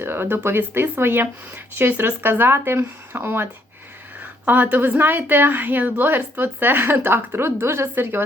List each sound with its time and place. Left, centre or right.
0.0 s a woman's voice: right
4.2 s a woman's voice: right